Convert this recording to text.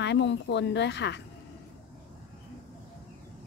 ม้มงคลด้วยค่ะ